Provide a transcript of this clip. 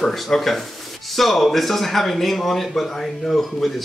First, okay. So this doesn't have a name on it, but I know who it is.